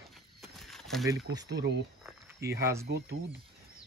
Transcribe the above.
Como ele costurou e rasgou tudo.